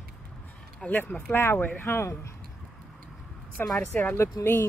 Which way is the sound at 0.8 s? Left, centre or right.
Centre.